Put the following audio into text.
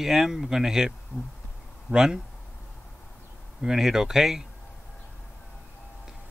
We're going to hit run. We're going to hit OK.